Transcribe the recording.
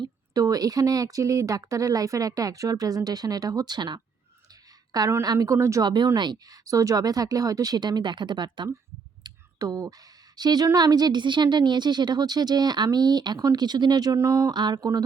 তো এখানে অ্যাকচুয়ালি ডাক্তারের লাইফের একটা অ্যাকচুয়াল প্রেজেন্টেশন এটা হচ্ছে না, কারণ আমি কোনো জবেও নাই। সো জবে থাকলে হয়তো সেটা আমি দেখাতে পারতাম। তো সেই জন্য আমি যে ডিসিশানটা নিয়েছি সেটা হচ্ছে যে আমি এখন কিছুদিনের জন্য আর কোনো